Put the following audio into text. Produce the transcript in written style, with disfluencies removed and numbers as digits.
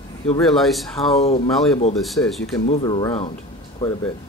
You'll realize how malleable this is. You can move it around quite a bit.